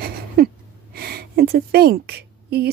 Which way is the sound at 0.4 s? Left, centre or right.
Right.